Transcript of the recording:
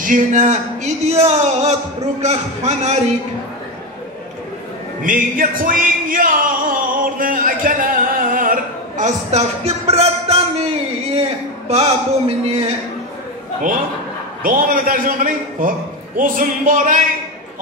Жена идет, в руках фонарик. Menga qo'ying yorni, akalar. Оставьте, братаны, бабу мне. Hop, davomini tarjima qiling. Hop. O'zim boray.